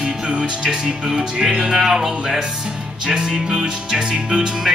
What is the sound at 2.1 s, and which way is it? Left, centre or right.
Music, right.